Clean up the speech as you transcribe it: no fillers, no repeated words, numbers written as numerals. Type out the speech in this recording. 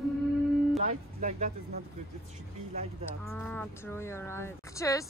Light like that is not good. It should be like that. Ah, true, you're right. Pictures.